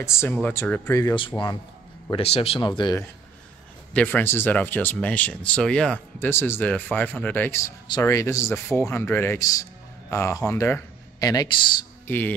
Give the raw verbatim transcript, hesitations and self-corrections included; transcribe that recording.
It's similar to the previous one, with the exception of the differences that I've just mentioned. So yeah, this is the five hundred X, sorry, this is the four hundred X uh, Honda N X.